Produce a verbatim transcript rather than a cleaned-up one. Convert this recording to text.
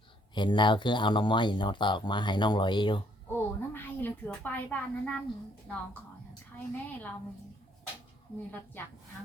เห็นแล้วคือเอาหน่อไม้หน่อตอกมาให้น้องลอยอยู่ โอ้น้ำไม้เราถือไปบ้านนั้นนั่นน้องขอใครแน่เรามี มีรถจักรหา